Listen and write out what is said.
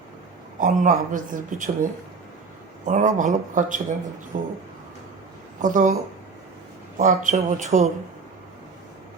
অন্য হাফেজদের পিছনে। ওনারাও ভালো পড়াচ্ছিলেন, কিন্তু গত 5-6 বছর।